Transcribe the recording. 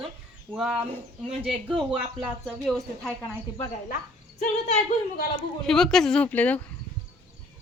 म्हणजे गहू आपला व्यवस्थित आहे का नाही ते बघायला. चल ताई, भुईमुगाला बघून. हे बघ कसं झोपले.